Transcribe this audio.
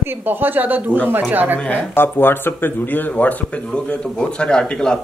बहुत ज्यादा धूम मचा रखा है। आप व्हाट्सएप पे जुड़िए, व्हाट्सएप पे जुड़ोगे तो बहुत सारे आर्टिकल।